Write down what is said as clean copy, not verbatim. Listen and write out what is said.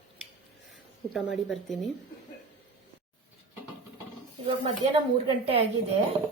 ಊಟ ಮಾಡಿ ಬರ್ತೀನಿ. ಇವಾಗ ಮಧ್ಯಾಹ್ನ 3 ಗಂಟೆ ಆಗಿದೆ.